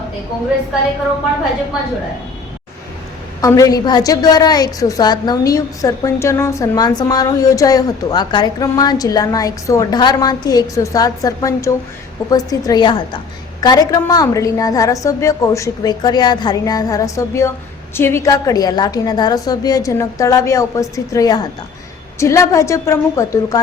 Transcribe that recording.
વખતે કોંગ્રેસ કાર્યકરો પણ ભાજપમાં જોડાયા. અમરેલી ભાજપ દ્વારા 107 નવનિયુક્ત સરપંચોનો સન્માન સમારોહ યોજાયો હતો. આ કાર્યક્રમમાં જિલ્લાના 118માંથી 107 સરપંચો ઉપસ્થિત રહ્યા હતા. કાર્યક્રમમાં અમરેલીના ધારાસભ્ય કૌશિક વેકરિયા, ધારીના ધારાસભ્ય જેવી કાકડિયા, લાઠીના ધારાસભ્ય જનક તળાવિયા ઉપસ્થિત રહ્યા હતા. જિલ્લા ભાજપ પ્રમુખ અતુલ.